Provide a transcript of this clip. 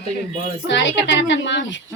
ತಾಳಿ ಕಟ್ಟಾಕತ್ತಾನ ಮಾವ.